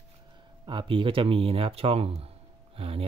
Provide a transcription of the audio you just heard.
RP ก็จะมีนะครับช่อง เนี่ย